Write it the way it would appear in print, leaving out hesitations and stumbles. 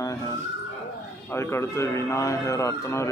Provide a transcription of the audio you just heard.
அதுக்கடுத்து விநாயகர்.